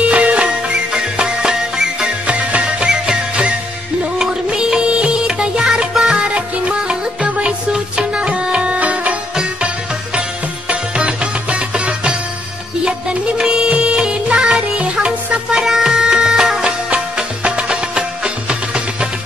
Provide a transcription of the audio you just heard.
نور مې د یار باره کې مه کوئ سوچونه، یا د نیمې لارې هم سفره.